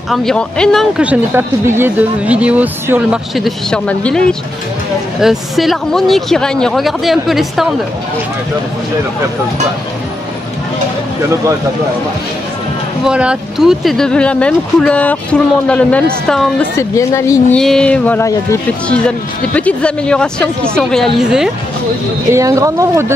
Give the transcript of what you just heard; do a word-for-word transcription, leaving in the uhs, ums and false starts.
Environ un an que je n'ai pas publié de vidéo sur le marché de Fisherman Village. Euh, c'est l'harmonie qui règne. Regardez un peu les stands. Voilà, tout est de la même couleur, tout le monde a le même stand, c'est bien aligné. Voilà, il y a des petits, des petites améliorations qui sont réalisées et un grand nombre de